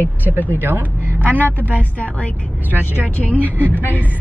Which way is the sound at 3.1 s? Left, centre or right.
Left.